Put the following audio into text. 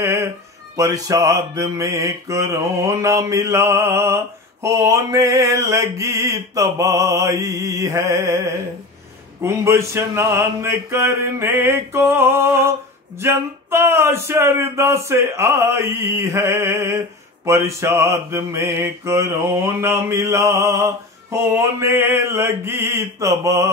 प्रसाद में कोरोना मिला, होने लगी तबाही है। कुंभ स्नान करने को जनता श्रद्धा से आई है, प्रसाद में कोरोना मिला, होने लगी तबाही।